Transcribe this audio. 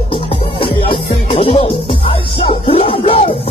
On y va. Aïcha.